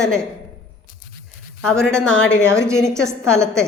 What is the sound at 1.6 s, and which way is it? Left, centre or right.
Speech, centre.